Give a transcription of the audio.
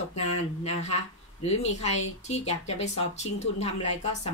ตกงานนะคะ หรือมีใครที่อยากจะไปสอบชิงทุนทำอะไรก็ส